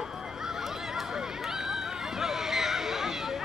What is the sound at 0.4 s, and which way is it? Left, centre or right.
Run, centre.